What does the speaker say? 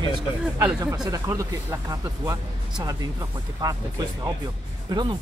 Allora, Gianfranco, sei d'accordo che la carta tua sarà dentro a qualche parte, questo è ovvio, però non